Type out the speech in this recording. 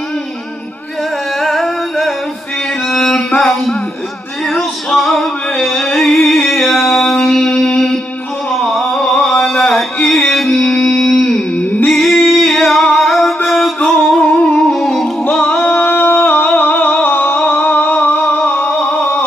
كان في المهد صبيا قال إني عبد الله.